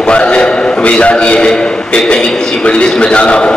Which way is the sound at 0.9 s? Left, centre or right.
Left.